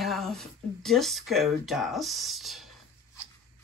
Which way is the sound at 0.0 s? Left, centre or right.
Centre.